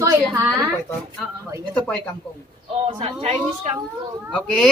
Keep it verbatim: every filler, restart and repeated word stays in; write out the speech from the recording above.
Soil, ha? Ano po ito? Oo. Ito po ay kangkong. Oo, sa Chinese kangkong. Okay.